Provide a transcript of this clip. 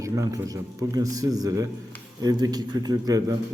Ercüment Hoca. Bugün sizlere evdeki kötülüklerden